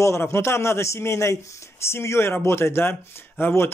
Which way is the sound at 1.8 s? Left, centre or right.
Left.